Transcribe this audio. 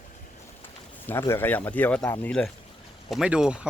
นะเผื่อใครอยากมาเที่ยวก็ตามนี้เลย ผมไม่ดู